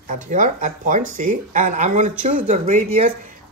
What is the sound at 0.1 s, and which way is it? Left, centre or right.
Speech, right.